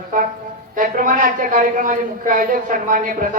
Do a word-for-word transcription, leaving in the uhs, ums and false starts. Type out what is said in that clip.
त्याचप्रमाणे आजच्या कार्यक्रमाचे मुख्य आयोजक सन्मान्य प्रताप.